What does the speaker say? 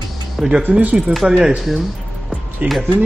You're getting the sweetness of the ice cream. You're getting